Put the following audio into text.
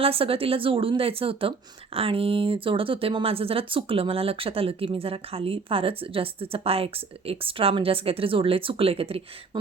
मला सगळं तिला जोडून द्यायचं होतं आणि जोडत होते. मग माझं जरा चुकलं, मला लक्षात आलं की मी जरा खाली फारच जास्तीचा पाय एक्स्ट्रा म्हणजे असं काहीतरी जोडलं आहे, चुकलं आहे काहीतरी. मग.